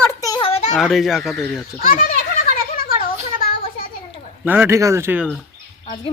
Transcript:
করতেই হবে। আর এই যে আঁকা তৈরি হচ্ছে, তাই না? এখানে করো, এখানে করো, ওখানে বাবা বসে আছে, এখানে করো। না না, ঠিক আছে, ঠিক আছে। আজকে।